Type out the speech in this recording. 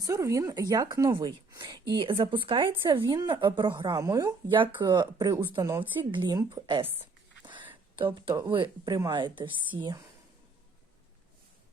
Він як новий. І запускається він програмою, як при установці Glimp S. Тобто ви приймаєте всі.